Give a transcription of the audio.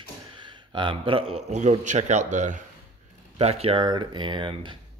But we'll go check out the backyard and